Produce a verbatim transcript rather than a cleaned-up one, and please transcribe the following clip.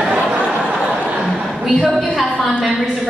We hope you have fond memories of